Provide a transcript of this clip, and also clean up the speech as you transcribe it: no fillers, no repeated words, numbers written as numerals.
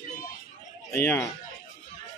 અહીંયા.